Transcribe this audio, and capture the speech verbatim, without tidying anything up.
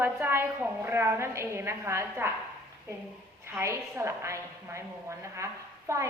วใจของเรานั่นเองนะคะจะเป็นใช้สระไอไม้ม้วนนะคะฝ่าย